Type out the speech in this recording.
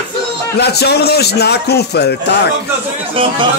Naciągnąć na kufel, tak.